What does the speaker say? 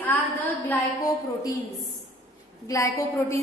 Are the glycoproteins. Glycoproteins.